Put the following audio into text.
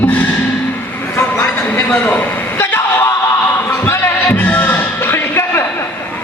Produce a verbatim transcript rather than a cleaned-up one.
Cocok, mari kita balo. Cocok. Boleh. Ikan.